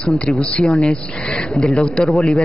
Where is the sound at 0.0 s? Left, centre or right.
Left.